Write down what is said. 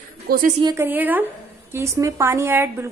कोशिश ये करिएगा कि इसमें पानी ऐड।